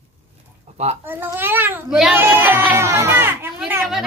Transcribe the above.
Apa? Bolong elang. Ya. Yang mana?